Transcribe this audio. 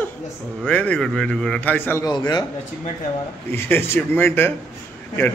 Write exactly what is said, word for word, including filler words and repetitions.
Very good very good. अट्ठाईस साल का हो गया। अचीवमेंट है हमारा। ये अचीवमेंट है।